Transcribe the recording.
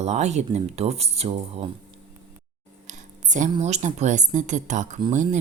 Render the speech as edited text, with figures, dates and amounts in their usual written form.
Лагідним до всього. Це можна пояснити так: ми не